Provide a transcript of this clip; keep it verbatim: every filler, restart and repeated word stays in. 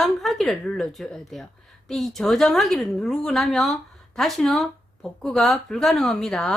저장하기를 눌러줘야 돼요. 근데 이 저장하기를 누르고 나면 다시는 복구가 불가능합니다.